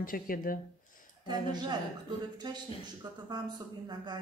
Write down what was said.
Kiedy ten żel, który wcześniej przygotowałam sobie na